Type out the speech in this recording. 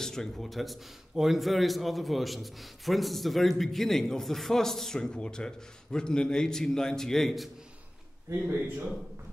String quartets, or in various other versions. For instance, the very beginning of the first string quartet, written in 1898, A major,